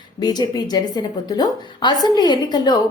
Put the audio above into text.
BJP Janasena పొత్తులో assembly ఎన్నికల్లో.